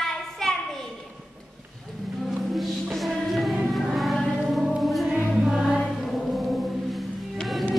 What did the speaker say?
Személye.